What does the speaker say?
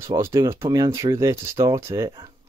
That's what I was doing. I was putting my hand through there to start it.